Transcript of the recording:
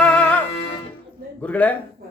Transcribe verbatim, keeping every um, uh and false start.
ಗುರುಗಳೇ.